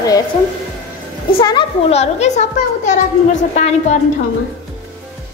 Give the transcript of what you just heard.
हेर्छौँ। यी साना फुलहरू के सबै उता राख्नुपर्छ पानी पर्ने ठाउँमा।